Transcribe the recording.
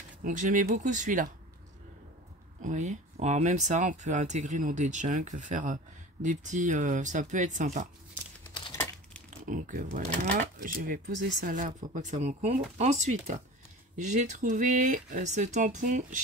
Donc j'aimais beaucoup celui-là. Vous voyez? Alors même ça, on peut intégrer dans des junks, faire des petits... ça peut être sympa. Donc voilà, je vais poser ça là pour pas que ça m'encombre. Ensuite, j'ai trouvé ce tampon.